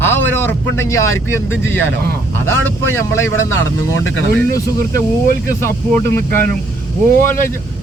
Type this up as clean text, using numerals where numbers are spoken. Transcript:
ആ ഒരു ഉറപ്പുണ്ടെങ്കിൽ ആർക്കും എന്തും ചെയ്യാലോ. അതാണ് ഇപ്പൊ നമ്മളെ ഇവിടെ നടന്നുകൊണ്ടിരിക്കണത്. ഒന്ന് സുഹൃത്തെ, ഓൽക്ക് സപ്പോർട്ട് നിൽക്കാനും ഓലെ.